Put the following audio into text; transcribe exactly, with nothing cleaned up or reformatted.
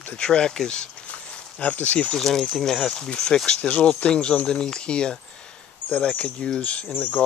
The track is, I have to see if there's anything that has to be fixed. There's little things underneath here that I could use in the garden.